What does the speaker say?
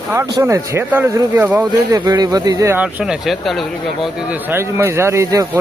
846 રૂપિયા ભાવ થયો છે. પીળી બધી છે, 846 રૂપિયા ભાવ થયો છે. સાઈઝમાં સારી છે.